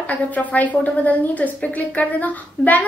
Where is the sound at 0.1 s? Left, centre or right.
Left.